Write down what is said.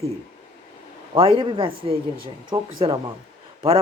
Değil. Ayrı bir mesleğe gireceksin. Çok güzel ama. Para.